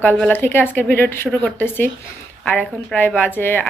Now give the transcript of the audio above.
সকালবেলা থেকে আজকের ভিডিওটি শুরু করতেছি। আর এখন প্রায় বাজে।